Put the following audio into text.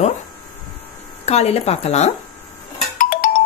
காலையில் பார்க்கலாம்.